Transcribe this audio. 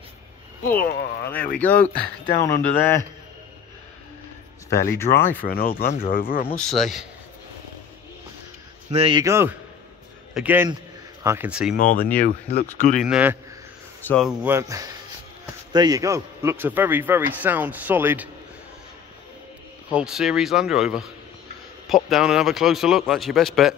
Oh, there we go, down under there. It's fairly dry for an old Land Rover, I must say. There you go. Again, I can see more than you. It looks good in there. So there you go. Looks a very, very sound, solid old series Land Rover. Pop down and have a closer look. That's your best bet.